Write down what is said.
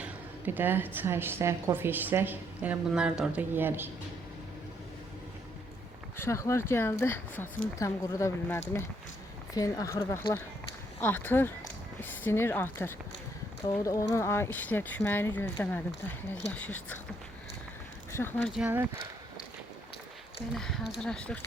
Bir də çay içsək, kofe içsək, elə bunları da orada yeyərik. Uşaqlar gəldi, saçımı tam quruda bilmədim. Fen axır vaxtlar atır, isinir, atır. O da onun işləyə düşməyini gözləmədim də. Elə yaşır çıxdım. Uşaqlar gəlib belə hazırlaşdıq.